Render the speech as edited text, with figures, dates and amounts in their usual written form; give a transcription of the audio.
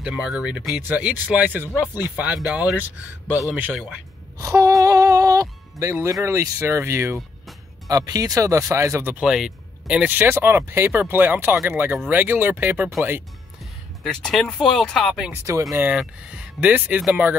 The Margherita pizza. Each slice is roughly $5, but let me show you why. Oh, they literally serve you a pizza the size of the plate, and it's just on a paper plate. I'm talking like a regular paper plate. There's tinfoil toppings to it, man. This is the Margherita.